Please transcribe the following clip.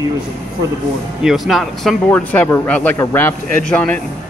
For the board. You know, it's not, some boards have like a wrapped edge on it.